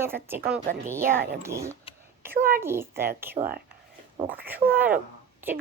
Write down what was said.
에서 찍은 건데요. 여기 QR이 있어요. QR. QR.